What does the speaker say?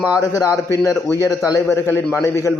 மாறுகிறார். பின்னர் உயர் தலைவர்களின் மனைவிகள்.